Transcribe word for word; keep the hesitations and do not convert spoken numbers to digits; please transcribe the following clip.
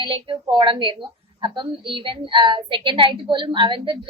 ലേക്ക് പോകണം എന്നായിരുന്നു. അപ്പം ഈവൻ സെക്കൻഡ് ആയിട്ട് പോലും അവന്റെ.